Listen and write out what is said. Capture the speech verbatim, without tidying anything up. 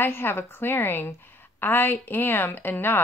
I have a clearing. I am enough.